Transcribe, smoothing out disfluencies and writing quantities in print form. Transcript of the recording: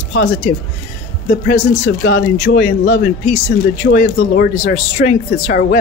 Positive. The presence of God in joy and love and peace, and the joy of the Lord is our strength, it's our weapon.